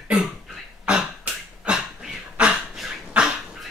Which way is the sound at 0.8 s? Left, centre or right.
Right.